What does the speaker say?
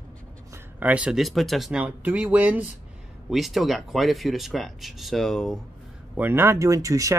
All right, so this puts us now at 3 wins. We still got quite a few to scratch. So we're not doing too shabby.